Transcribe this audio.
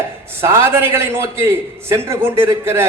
சாதனைகளை நோக்கி சென்று கொண்டிருக்கிற.